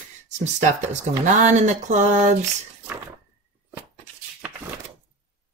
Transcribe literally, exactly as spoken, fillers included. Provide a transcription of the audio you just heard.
Some stuff that was going on in the clubs.